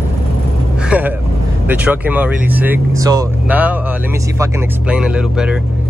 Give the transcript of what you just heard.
The truck came out really sick. So now let me see if I can explain a little better.